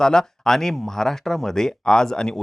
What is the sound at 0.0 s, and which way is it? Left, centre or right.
Speech, centre.